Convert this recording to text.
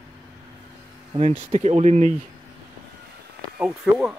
And then stick it all in the old filter.